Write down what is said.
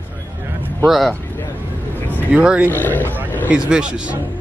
Bruh. You heard him? He's vicious.